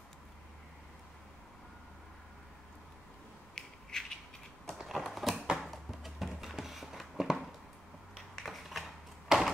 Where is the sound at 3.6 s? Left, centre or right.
Centre.